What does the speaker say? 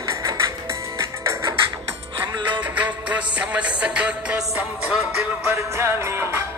हम लोगों को समझ सको तो समझो दिलबर जानी।